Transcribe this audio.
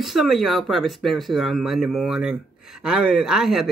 Some of y'all probably experience it on Monday morning. I have